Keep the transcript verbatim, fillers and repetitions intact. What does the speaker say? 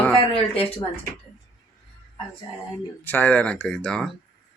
వంకాయ రొయ్యలు టేస్ట్ మంచిగా ఉంటుంది. అవి చాలా. చాయ్ తాగినాక ఇద్దామా?